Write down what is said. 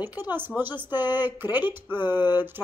Neki od vas možda ste kredit.